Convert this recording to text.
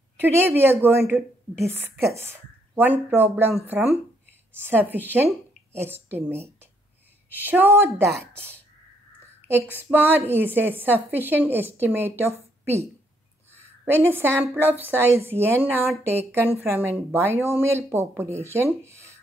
Today we are going to discuss one problem from sufficient estimate. Show that X bar is a sufficient estimate of P. When a sample of size n are taken from a binomial population,